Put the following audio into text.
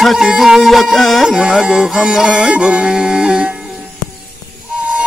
Hasidu yakan munago hamnai boli.